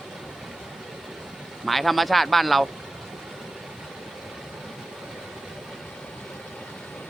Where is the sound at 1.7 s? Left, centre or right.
Centre.